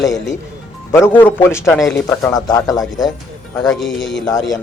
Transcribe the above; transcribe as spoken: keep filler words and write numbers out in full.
ಜಿಲ್ಲೆಯಲ್ಲಿ ಬರಗೂರು ಪೊಲೀಸ್ ಠಾಣೆಯಲ್ಲಿ ಪ್ರಕರಣ ದಾಖಲಾಗಿದೆ. ಹಾಗಾಗಿ ಈ ಲಾರಿಯನ್ನು.